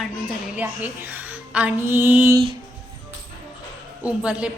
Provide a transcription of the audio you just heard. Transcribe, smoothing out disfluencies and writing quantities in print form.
मांडून झालेले आहे आणि उंबरले.